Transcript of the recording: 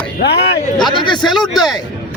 তাদেরকে স্যালুট দেয়।